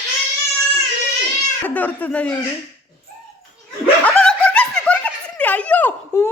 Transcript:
దొరుకుతుందా చూడు. అమ్మో, కొరికేసింది, కొరికేసింది. అయ్యో.